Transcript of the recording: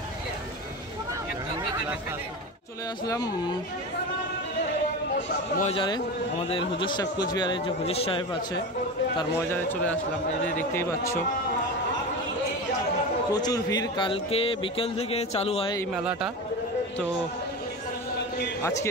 চলে আসলাম ময়জারে, আমাদের হুজুর সাহেব কুচবিহারের যে হুজুর সাহেব আছে তার ময়জারে চলে আসলাম। এই যে দেখতেই পাচ্ছ প্রচুর ভিড়। কালকে বিকেল থেকে চালু হয় এই মেলাটা, তো আজকে।